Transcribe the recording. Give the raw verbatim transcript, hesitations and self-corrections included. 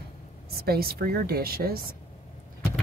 Space for your dishes.